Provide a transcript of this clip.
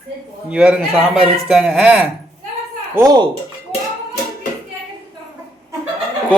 இங்கே பாருங்க, சாம்பார் வச்சுட்டாங்க. ஆ ஓ.